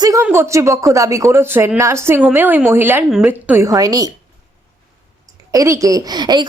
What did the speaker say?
Nursing home কর্তৃপক্ষ দাবি করেছেন, নার্সিংহোমে ওই মহিলার মৃত্যুই হয়নি। এদিকে এই